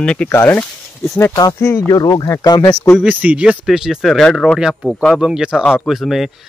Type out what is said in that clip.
होने के कारण इसमें काफ़ी जो रोग हैं कम है। कोई भी सीरियस पेस्ट जैसे रेड रॉट या पोका बंग जैसा आपको इसमें